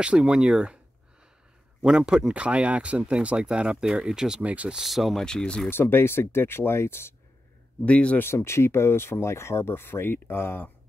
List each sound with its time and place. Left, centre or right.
0.0 s speech: centre
1.9 s speech: centre
4.7 s speech: centre
5.2 s speech: centre
5.7 s speech: left
7.8 s speech: centre
8.2 s speech: left